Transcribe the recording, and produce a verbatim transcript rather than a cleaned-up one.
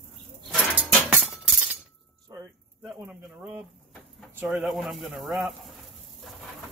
Sorry, that one I'm gonna rub. Sorry, that one I'm gonna wrap.